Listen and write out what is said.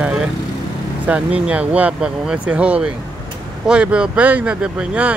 Esa niña guapa con ese joven. Oye, pero peínate, peña.